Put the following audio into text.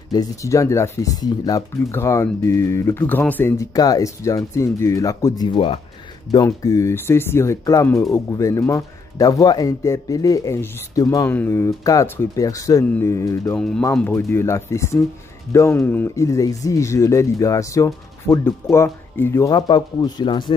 Les étudiants de la FESCI, le plus grand syndicat estudiantin de la Côte d'Ivoire. Donc, ceux-ci réclament au gouvernement d'avoir interpellé injustement quatre personnes, donc membres de la FESCI, dont ils exigent leur libération, faute de quoi il n'y aura pas cours sur l'ancien.